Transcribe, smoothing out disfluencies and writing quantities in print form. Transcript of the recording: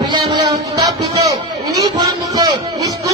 পিলা মিলা কিতাব দিছে, ইউনিফর্ম দিছে, স্কুল।